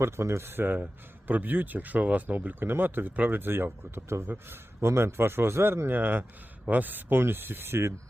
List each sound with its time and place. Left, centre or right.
0.0 s speech: right